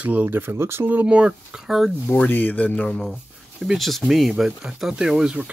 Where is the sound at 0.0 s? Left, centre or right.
Right.